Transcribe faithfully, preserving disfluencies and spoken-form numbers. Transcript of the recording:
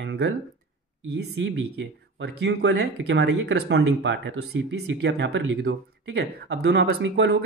Angle E C B के। और क्यों इक्वल है? क्योंकि हमारा ये करस्पॉन्डिंग पार्ट है, तो C P C T आप यहाँ पर लिख दो, ठीक है। अब दोनों आपस में इक्वल हो गए।